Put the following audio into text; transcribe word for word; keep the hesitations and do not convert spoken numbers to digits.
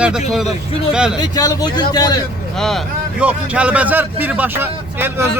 Toyda. Gün o gündür, gəlib o gün gəlir. Hə, yox, Kəlbəcər birbaşa el özü.